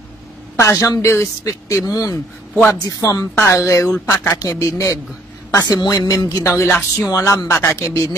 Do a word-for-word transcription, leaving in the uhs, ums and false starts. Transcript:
Pa janm derespekte moun pou ap di fanm parèy ou l pa ka kenbe nèg. Pase mwen menm ki nan relasyon an la m pa ka kenbe nèg.